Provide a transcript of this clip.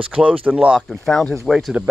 Was closed and locked and found his way to the